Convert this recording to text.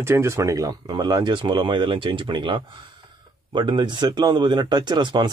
Changes பண்ணிக்கலாம். நம்ம lounges மூலமாக இதெல்லாம் சேஞ்ச் பண்ணிக்கலாம். பட் இந்த செட்டில் வந்து பார்த்தீங்கன்னா டச் ரெஸ்பான்ஸ்.